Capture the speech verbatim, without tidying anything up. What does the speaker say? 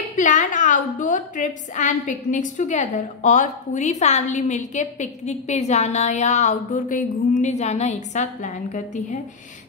Plan outdoor trips and picnics together, और पूरी family मिलके पिकनिक पे जाना या आउटडोर कहीं घूमने जाना एक साथ प्लान करती है।